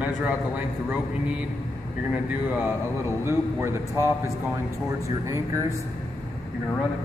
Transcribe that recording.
Measure out the length of rope you need. You're going to do a little loop where the top is going towards your anchors. You're going to run it